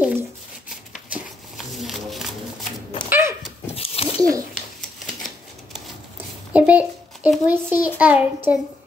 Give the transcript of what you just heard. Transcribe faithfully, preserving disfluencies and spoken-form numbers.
Ah! If it if we see R, then.